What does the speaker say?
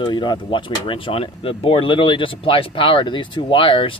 So you don't have to watch me wrench on it. The board literally just applies power to these two wires.